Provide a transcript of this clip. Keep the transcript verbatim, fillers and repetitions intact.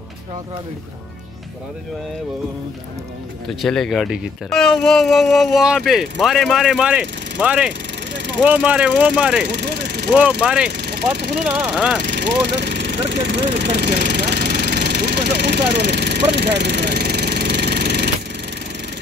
रात रात जो है वो। तो चले गाड़ी की तरफ। वो वो वो वहाँ पे मारे मारे मारे मारे, वो मारे वो मारे वो मारे। बात सुनो ना। हाँ। वो लड़के जो है लड़के उनमें से उस साइड वाले परली साइड पे जो है।